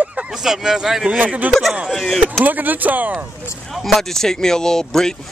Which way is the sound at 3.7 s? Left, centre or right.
Centre.